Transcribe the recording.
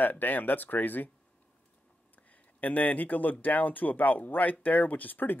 Damn, that's crazy. And then he could look down to about right there, which is pretty